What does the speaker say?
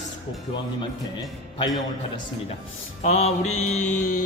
교황님한테 발령을 받았습니다. 우리.